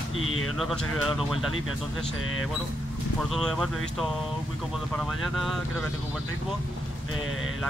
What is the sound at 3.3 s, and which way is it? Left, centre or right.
Speech, centre.